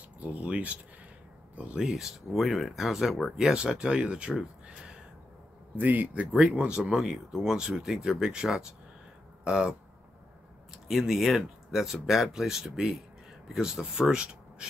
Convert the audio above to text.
The least. The least? Wait a minute. How does that work? Yes, I tell you the truth. The great ones among you, the ones who think they're big shots, in the end, that's a bad place to be, because the first